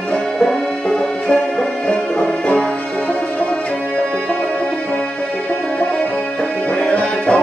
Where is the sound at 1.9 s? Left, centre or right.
Left.